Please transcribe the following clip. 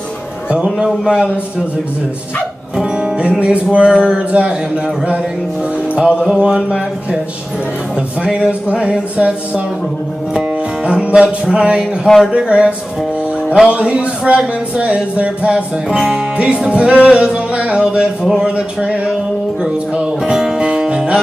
Oh, no malice does exist in these words I am now writing, although one might catch the faintest glance at sorrow. I'm but trying hard to grasp all these fragments as they're passing. Piece the puzzle now before the trail grows cold. And I